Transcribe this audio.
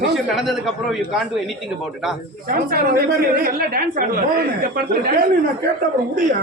விஷயம் நடந்ததுக்கு அப்புறம் you can't do anything about it. Sir வந்து எப்படி நல்லா டான்ஸ் ஆடுவாரு. இந்த படத்துல. ஒரு கேள்வி நான் கேட்ட அப்புறம் முடியா.